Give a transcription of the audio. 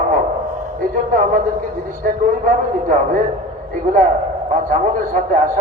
আমল। এই জন্য আমাদেরকে জিনিসটাকে ওইভাবে নিতে হবে, এগুলা পাঁচ আমলের সাথে আসা।